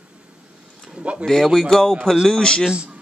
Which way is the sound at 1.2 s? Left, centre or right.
Centre.